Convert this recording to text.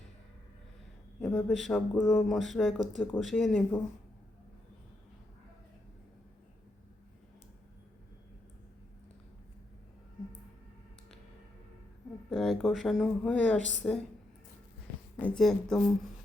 এভাবে সবগুলো মশলা একত্রে কষিয়ে নেব। প্রায় কষানো হয়ে আসছে। এই যে একদম।